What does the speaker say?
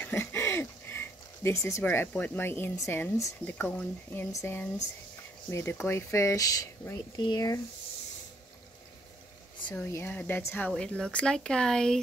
This is where I put my incense, the cone incense with the koi fish right there. So yeah, that's how it looks like, guys.